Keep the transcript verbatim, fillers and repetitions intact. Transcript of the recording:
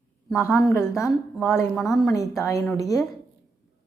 மகான்கள் தான் வாழை மனோன்மணி தாயினுடைய.